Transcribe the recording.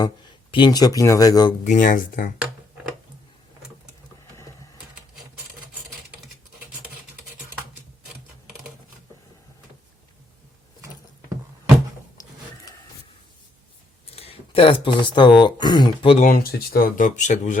Pięciopinowego gniazda. Teraz pozostało podłączyć to do przedłużacza.